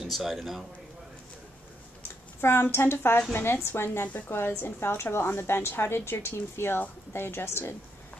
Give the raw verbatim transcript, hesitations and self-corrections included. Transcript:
Inside and out. From ten to five minutes when Nedwick was in foul trouble on the bench, how did your team feel they adjusted?